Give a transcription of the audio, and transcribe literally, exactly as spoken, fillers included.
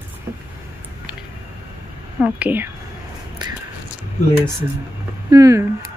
Okay. Lace.